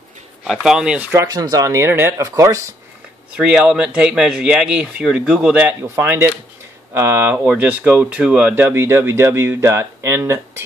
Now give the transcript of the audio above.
I found the instructions on the internet, of course. 3-element tape measure Yagi. If you were to Google that, you'll find it. Or just go to www.nt.